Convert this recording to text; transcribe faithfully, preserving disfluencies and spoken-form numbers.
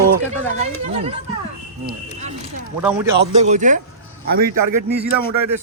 মোটামুটি অর্ধেক হয়েছে। আমি টার্গেট নিয়েছিলাম ওটা। এটা।